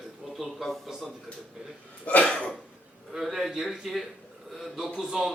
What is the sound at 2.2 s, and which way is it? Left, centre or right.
Cough, left.